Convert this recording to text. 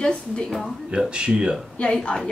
Just dig lor. Yeah, she. Yeah.